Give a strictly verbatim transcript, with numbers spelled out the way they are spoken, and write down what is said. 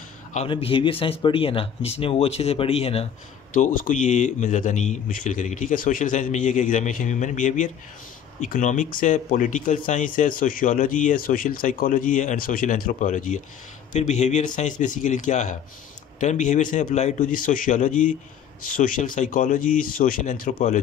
आपने behaviour science पढ़ी है ना, जिसने वो अच्छे से पढ़ी है ना, तो उसको ये मैं ज़्यादा नहीं मुश्किल करेगी, ठीक है। सोशल साइंस में ये कि examination human behaviour, economics है, पॉलिटिकल साइंस है, सोशियोलॉजी है, सोशल साइकोलॉजी है and social anthropology है। फिर behaviour science basically क्या है? Term behaviour science apply to the sociology, social psychology, social anthropology।